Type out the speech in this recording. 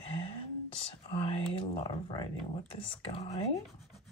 And I love writing with this guy.